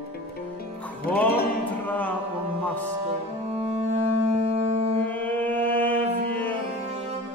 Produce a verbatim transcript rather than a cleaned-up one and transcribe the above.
Contra o masto.